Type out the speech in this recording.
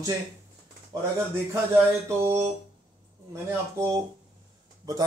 और अगर देखा जाए तो मैंने आपको बता।